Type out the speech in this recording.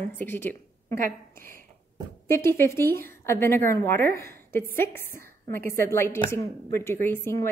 62. Okay. 50-50 of vinegar and water, did 6. And like I said, light degreasing.